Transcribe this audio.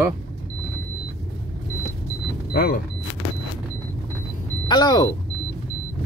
Hallo. Hallo.